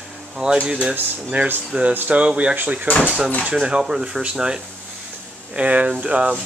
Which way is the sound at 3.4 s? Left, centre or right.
Centre.